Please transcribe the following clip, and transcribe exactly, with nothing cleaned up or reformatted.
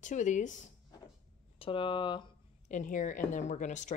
Two of these, ta-da, in here, and then we're gonna strain.